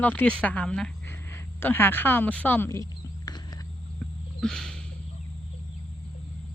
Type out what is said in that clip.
รอบที่สามนะ ต้องหาข้าวมาซ่อมอีก